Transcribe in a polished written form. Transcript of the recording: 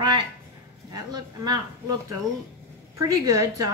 Right, that amount looked pretty good, so.